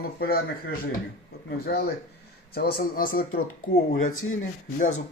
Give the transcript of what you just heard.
Монополярних режимів. От ми взяли, це у нас електрод коагуляційний для